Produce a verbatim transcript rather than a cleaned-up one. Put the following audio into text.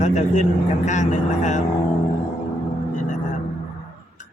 เขาจะขึ้นกันข้างหนึ่งนะครับ นี่นะครับ